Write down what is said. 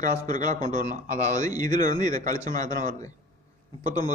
Cross பெருக்கலாக கொண்டு வரணும். அதாவது இதிலிருந்து இதை கழிச்சோம்னா எத்தனை வருது? 39.